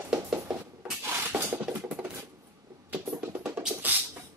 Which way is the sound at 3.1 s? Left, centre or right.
Centre.